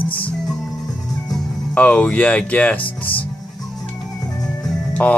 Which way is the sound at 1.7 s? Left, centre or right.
Centre.